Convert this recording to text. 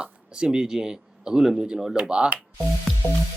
အဆင်ပြေခြင်းအခုလိုမျိုးကျွန်တော်လုပ်ပါ။